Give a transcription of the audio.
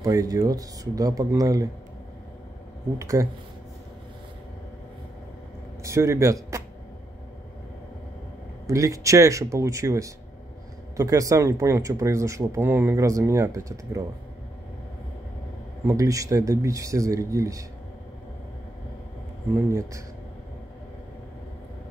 Пойдет. Сюда погнали. Утка. Все, ребят. Легчайше получилось. Только я сам не понял, что произошло. По-моему, игра за меня опять отыграла. Могли, считай, добить, все зарядились. Но нет.